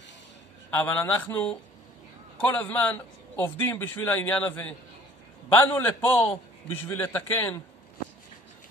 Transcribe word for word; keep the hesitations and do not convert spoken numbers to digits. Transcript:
אבל אנחנו כל הזמן עובדים בשביל העניין הזה. באנו לפה בשביל לתקן.